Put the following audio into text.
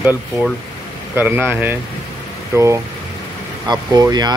Fold करना है तो आपको यहाँ।